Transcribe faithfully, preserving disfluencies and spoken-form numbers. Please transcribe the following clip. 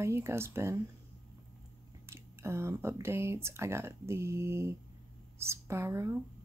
How you guys been? Um, updates. I got the Spyro.